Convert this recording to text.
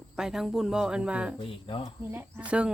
ไปทางบุญบ่อันว่า ไปอีกเนาะ นี่แหละ เซิง.